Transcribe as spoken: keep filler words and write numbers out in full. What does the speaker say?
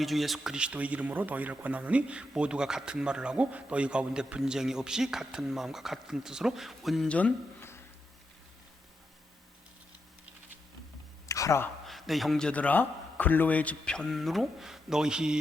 주 예수 그리스도의 이름으로 너희를 권하노니 모두가 같은 말을 하고 너희 가운데 분쟁이 없이 같은 마음과 같은 뜻으로 온전하라. 내 형제들아, 글로의 집 편으로 너희.